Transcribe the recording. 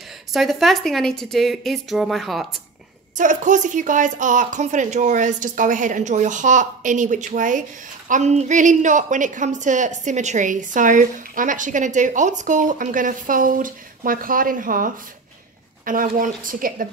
So the first thing I need to do is draw my heart. So of course, if you guys are confident drawers, just go ahead and draw your heart any which way. I'm really not when it comes to symmetry. So I'm actually going to do old school. I'm going to fold my card in half and I want to get the